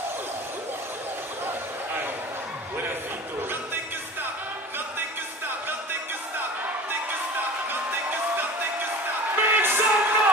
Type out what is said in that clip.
Nothing can stop, nothing can stop, nothing can stop, nothing can stop, nothing can stop. Make some